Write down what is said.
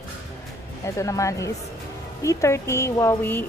Ito naman is P30 Huawei.